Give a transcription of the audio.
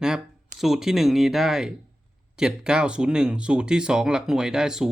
นะครับ สูตรที่ 1 นี้ได้ 7901 สูตรที่ 2 หลักหน่วยได้